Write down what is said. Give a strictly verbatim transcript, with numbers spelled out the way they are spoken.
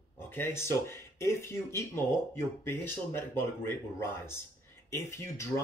Okay, so if you eat more, your basal metabolic rate will rise. If you dry